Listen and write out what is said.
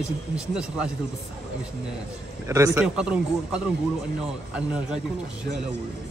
ما شفناش الراجل ديال بصح، ما شفناش. ولكن نقدروا نقولوا ان غادي يكونوا رجاله.